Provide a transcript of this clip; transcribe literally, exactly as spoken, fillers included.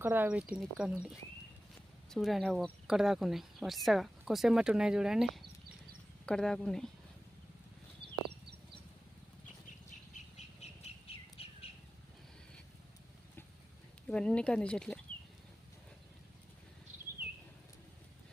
ఒక్కడ దాకా పెట్టింది ఇక్కడ నుండి చూడండి, అవి ఒక్కడ దాకా ఉన్నాయి వరుసగా. కొసేమట్టు ఉన్నాయి చూడండి, ఒక్కడ దాకా ఉన్నాయి. ఇవన్నీ కంది చెట్లే.